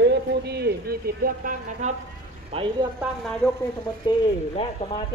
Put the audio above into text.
รือผู้ที่มีสิทธิ์เลือกตั้งนะครับ ไปเลือกตั้งนายกเทศมนตรีและสมาชิก